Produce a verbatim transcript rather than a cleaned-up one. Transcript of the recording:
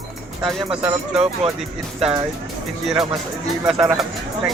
Sabi niya masarap daw po deep inside. Hindi raw mas hindi masarap.